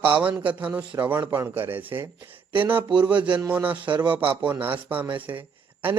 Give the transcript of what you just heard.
પાવન કથાનું શ્રવણ પણ કરે છે, તેના પૂર્વજન્મોના સર્વ પાપો નાશ પામે છે અને